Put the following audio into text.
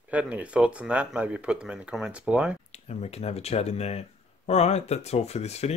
If you had any thoughts on that, maybe put them in the comments below and we can have a chat in there. Alright, that's all for this video.